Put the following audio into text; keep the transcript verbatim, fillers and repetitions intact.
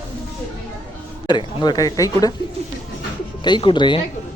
சரி, அங்கே கை கை கொடு, கை கொடுறே.